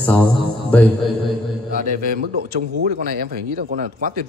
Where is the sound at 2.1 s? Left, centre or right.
Right.